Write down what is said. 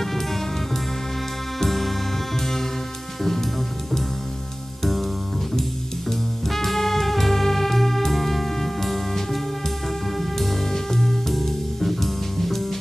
(no speech)